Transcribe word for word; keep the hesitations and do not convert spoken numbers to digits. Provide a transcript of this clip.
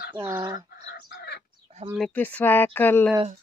आ, हमने पिसवाया कल।